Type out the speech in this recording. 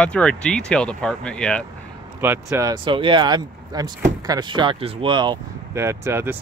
Through our detail department yet, but so yeah, I'm kind of shocked as well that this.